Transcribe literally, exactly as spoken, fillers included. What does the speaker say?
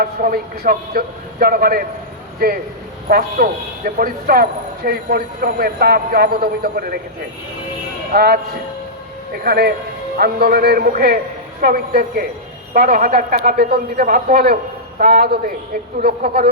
শ্রমিক কৃষক জনগণের যে কষ্ট, যে পরিশ্রম, সেই পরিশ্রমের দামকে অবদমিত করে রেখেছে। আজ এখানে আন্দোলনের মুখে শ্রমিকদেরকে বারো হাজার টাকা বেতন দিতে বাধ্য হলেও তা আদতে একটু লক্ষ্য করুন।